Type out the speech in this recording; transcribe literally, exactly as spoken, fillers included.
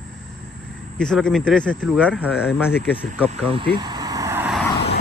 Y eso es lo que me interesa de este lugar, además de que es el Cobb County.